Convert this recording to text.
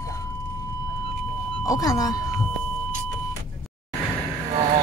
好近啊！